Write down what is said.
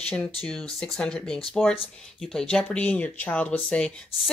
To 600 being sports. You play Jeopardy and your child would say